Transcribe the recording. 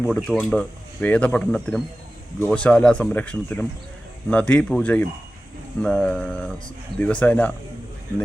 കൊടുത്തുകൊണ്ട് വേദപഠനത്തിനും ഗോശാല സംരക്ഷണത്തിനും നദീപൂജയും ദിവസേന.